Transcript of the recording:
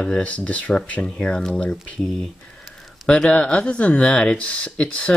This disruption here on the letter P. But other than that, it's